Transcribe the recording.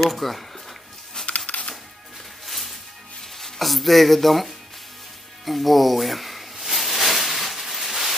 С Дэвидом Боуи.